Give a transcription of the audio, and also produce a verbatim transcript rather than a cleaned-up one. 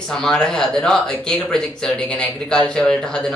සමහර අය හදනවා එක එක ප්‍රොජෙක්ට්ස් වලට. ඒ කියන්නේ ඇග්‍රිකල්චර් වලට හදනවා.